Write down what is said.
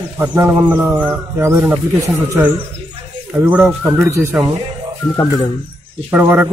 1452 applications వచ్చాయి. అవి కూడా కంప్లీట్ చేశాము. ఎన్ని కంప్లీట్ అయ్యాయి? ఇప్పటి వరకు?